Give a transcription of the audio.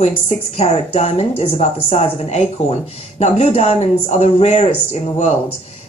6 carat diamond is about the size of an acorn. Now, blue diamonds are the rarest in the world.